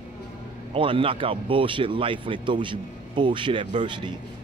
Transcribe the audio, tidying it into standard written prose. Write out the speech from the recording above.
I want to knock out bullshit life when it throws you bullshit adversity.